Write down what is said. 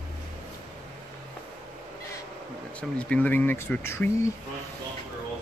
Somebody's been living next to a tree.